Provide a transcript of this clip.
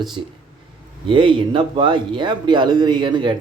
ஏய் என்னப்பா ஏன் இப்படி அழுகுறீங்கன்னு கேட்டேன்.